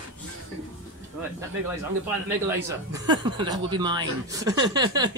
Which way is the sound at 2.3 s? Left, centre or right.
Centre.